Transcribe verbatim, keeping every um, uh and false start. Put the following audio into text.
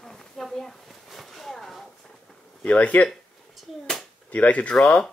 要不要？ You like it? Do you like to draw?